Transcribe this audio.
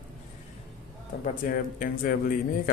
Tempat yang saya beli ini.